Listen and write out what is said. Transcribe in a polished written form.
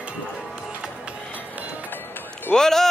What up?